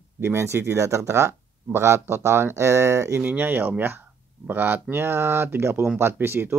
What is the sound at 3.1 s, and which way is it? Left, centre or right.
Speech, right.